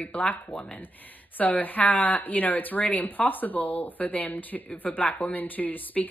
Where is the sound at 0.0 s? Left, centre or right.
Left.